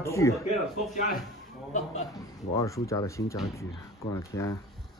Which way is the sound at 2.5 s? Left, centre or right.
Centre.